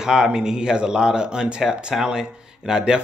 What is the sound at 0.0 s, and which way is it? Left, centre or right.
Speech, centre.